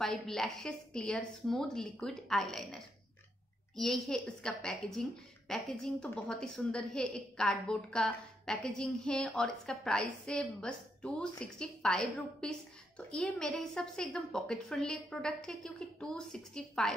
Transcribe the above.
Lashes clear smooth liquid eyeliner. यही है इसका पैकेजिंग। पैकेजिंग तो बहुत ही सुंदर है, एक कार्डबोर्ड का पैकेजिंग है और इसका प्राइस है बस 265 रुपीज़। तो ये मेरे हिसाब से एकदम पॉकेट फ्रेंडली एक प्रोडक्ट है, क्योंकि 265।